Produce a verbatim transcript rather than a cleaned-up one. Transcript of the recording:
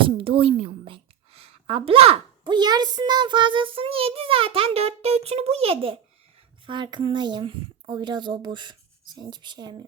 Doymuyorum ben. Abla bu yarısından fazlasını yedi zaten. Dörtte üçünü bu yedi. Farkındayım. O biraz obur. Sen hiçbir şey yemiyorsun.